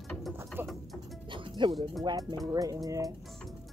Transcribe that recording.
Fuck. That would have whacked me right in the ass.